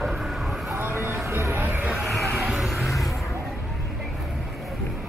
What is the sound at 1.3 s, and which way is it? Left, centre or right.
Music, right.